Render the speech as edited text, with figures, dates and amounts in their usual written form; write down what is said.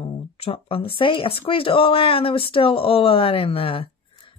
Drop on the see, I squeezed it all out and there was still all of that in there.